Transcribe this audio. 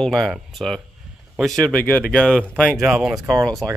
9. So we should be good to go. Paint job on this car looks like